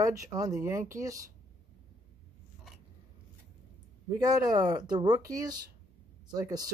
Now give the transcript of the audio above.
Judge on the Yankees. We got the rookies. It's like a